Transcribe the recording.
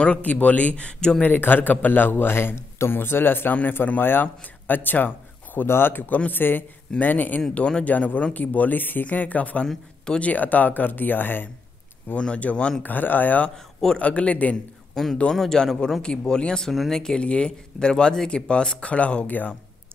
मुर्ग की बोली जो मेरे घर का पला हुआ है। तो मूसा अलैहिस्सलाम ने फरमाया, अच्छा, खुदा के हुक्म से मैंने इन दोनों जानवरों की बोली सीखने का फ़न तुझे अता कर दिया है। वो नौजवान घर आया और अगले दिन उन दोनों जानवरों की बोलियां सुनने के लिए दरवाजे के पास खड़ा हो गया।